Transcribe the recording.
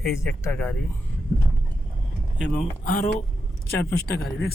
এই যে একটা গাড়ি এবং আরও 4-5টা গাড়ি।